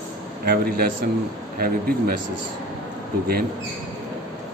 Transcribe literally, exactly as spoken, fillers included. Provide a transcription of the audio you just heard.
Every lesson have a big message to gain.